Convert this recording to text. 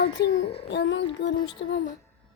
Altın elma görmüştüm ama.